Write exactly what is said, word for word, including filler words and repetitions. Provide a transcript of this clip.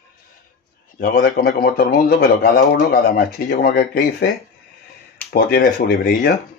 Yo hago de comer como todo el mundo, pero cada uno, cada maestrillo como aquel que hice, pues tiene su librillo.